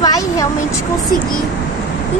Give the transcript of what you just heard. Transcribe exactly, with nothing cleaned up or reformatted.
Vai realmente conseguir.